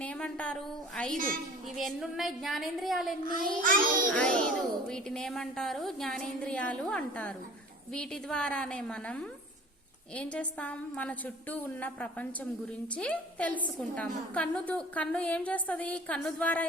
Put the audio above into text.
ఏమంటారు? 5. ఇవి ఎన్ని ఉన్నాయి? జ్ఞానేంద్రియాలు ఎన్ని? 5. వీటిని ఏమంటారు? జ్ఞానేంద్రియాలు అంటారు. వీటి ద్వారానే మనం ఏం చేస్తాం? మన చుట్టూ ఉన్న ప్రపంచం గురించి తెలుసుకుంటాము. కన్ను ఏం చేస్తుంది? కన్ను ద్వారా.